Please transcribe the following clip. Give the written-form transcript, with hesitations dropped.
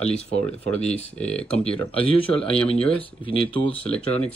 At least for this computer. As usual, I am in US. If you need tools, electronics,